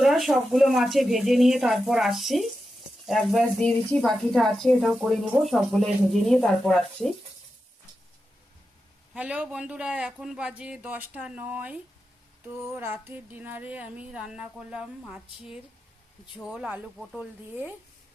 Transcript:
সবগুলো মাছে ভেজে নিয়ে তারপর আসছি। এক ব্যাচ দিয়ে দিচ্ছি, বাকিটা আছে এটাও করে নেবো। সবগুলো ভেজে নিয়ে তারপর আসছি। হ্যালো বন্ধুরা, এখন বাজে 10টা 9। তো রাতের ডিনারে আমি রান্না করলাম মাছের ঝোল আলু পটল দিয়ে।